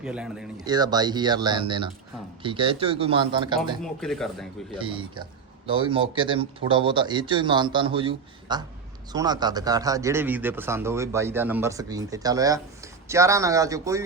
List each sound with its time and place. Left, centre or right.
0.0 s speech: centre
3.8 s speech: centre
4.8 s speech: centre